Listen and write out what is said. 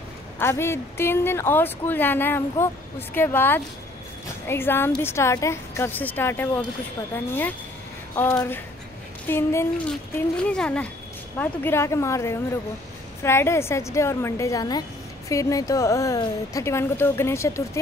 अभी 3 दिन और स्कूल जाना है हमको, उसके बाद एग्ज़ाम भी स्टार्ट है। कब से स्टार्ट है वो अभी कुछ पता नहीं है। और 3 दिन ही जाना है। भाई तो गिरा के मार देगा मेरे को। फ्राइडे, सैटरडे और मंडे जाना है। फिर नहीं तो 31 को तो गणेश चतुर्थी।